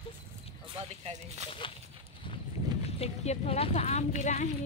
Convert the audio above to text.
देखिए थोड़ा सा आम गिरा है।